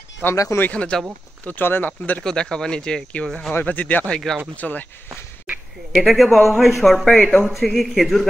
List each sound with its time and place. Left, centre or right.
0.2 s speech: left
1.4 s speech: left
2.2 s speech: centre
3.6 s speech: left
5.9 s speech: centre
7.2 s speech: centre
7.4 s speech: centre